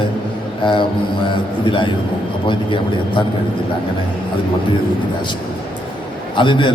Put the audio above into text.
ഇതിലായിരുന്നു. അപ്പോൾ എനിക്ക് അവിടെ എത്താൻ കഴിഞ്ഞില്ല. അങ്ങനെ അതിൽ വളരെയധികം നിരാശ. അതിന്റെ.